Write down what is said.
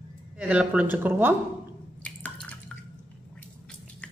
இதில் புழிஞ்சுக்கிடுவோம்.